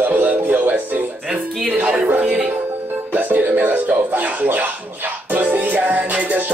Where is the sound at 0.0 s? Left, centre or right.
Right.